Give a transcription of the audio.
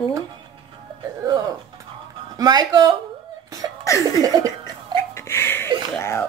Michael. Loud.